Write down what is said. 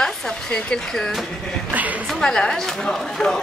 Après quelques emballages.